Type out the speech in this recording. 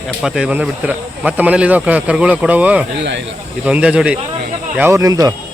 75 ಬಂದ್ರೆ ಬಿಡ್ತೀರ. ಮತ್ತೆ ಮನೇಲಿ ಇದಾವ ಕರ್ಗುಳ ಕೊಡವು? ಇಲ್ಲ ಇಲ್ಲ. ಇದೊಂದೇ ಜೋಡಿ. ಯಾವ ಊರು ನಿಮ್ಮದು?